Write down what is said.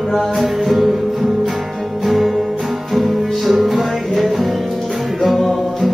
ไร ฉันไม่เห็น หรอก